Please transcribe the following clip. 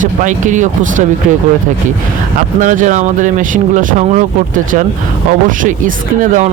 পাইকারি ও খুচরা বিক্রয় করে থাকি। আপনারা যারা আমাদের এই মেশিনগুলো সংগ্রহ করতে চান, অবশ্যই স্ক্রিনে দেওয়া।